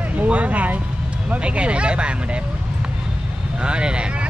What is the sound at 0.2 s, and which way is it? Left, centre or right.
Vehicle, right.